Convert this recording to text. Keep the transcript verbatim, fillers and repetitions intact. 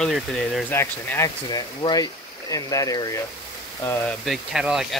Earlier today, there's actually an accident right in that area. Uh, big Cadillac.